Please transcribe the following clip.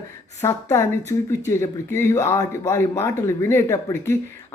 సత్తాని చూపించేటప్పటికి, వారి మాటలు వినేటప్పటికీ.